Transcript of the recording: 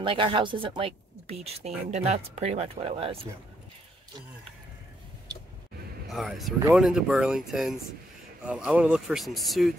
Like, our house isn't like beach themed, and that's pretty much what it was. Yeah. All right, so we're going into Burlington's. I want to look for some suits.